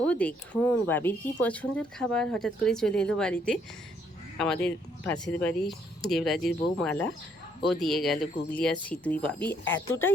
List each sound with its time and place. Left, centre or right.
0.0 s speech: centre
9.4 s speech: left
9.7 s speech: centre